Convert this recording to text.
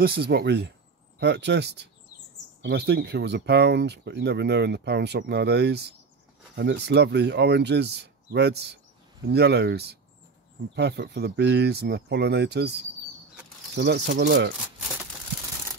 This is what we purchased, and I think it was £1, but you never know in the pound shop nowadays. And it's lovely oranges, reds and yellows, and perfect for the bees and the pollinators. So let's have a look.